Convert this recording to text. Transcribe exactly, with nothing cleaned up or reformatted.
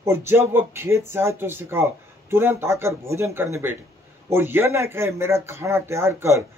और जब वह खेत से आए तो उससे कहा, तुरंत आकर भोजन करने बैठ, और यह न कहे मेरा खाना तैयार कर।